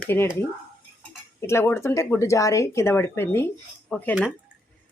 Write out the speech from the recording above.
తినేది. ఇట్లా కొడుతుంటే గుడ్డు జారి కింద పడిపోయింది. ఓకేనా?